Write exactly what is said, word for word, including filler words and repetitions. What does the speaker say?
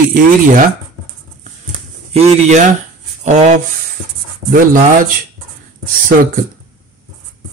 Area area of the large circle.